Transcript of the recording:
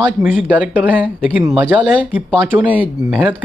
5 music director हैं, लेकिन मजाल है कि पांचों ने मेहनत।